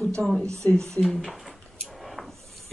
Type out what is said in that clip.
C'est.